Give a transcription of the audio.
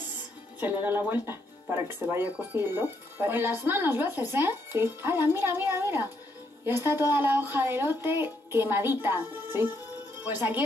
Se le da la vuelta para que se vaya cociendo. Con las manos lo haces, ¿eh? Sí. ¡Hala, mira, mira, mira! Ya está toda la hoja de elote quemadita. Sí. Pues aquí.